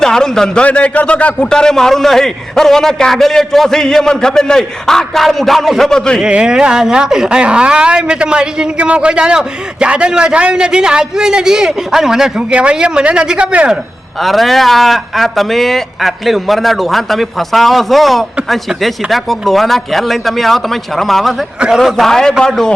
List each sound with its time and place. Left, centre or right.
0.0 s a man's voice: centre
6.2 s speech: centre
14.2 s speech: centre